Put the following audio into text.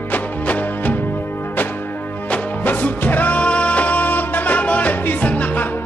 Bésu keroog dama boole tiis ak naqar.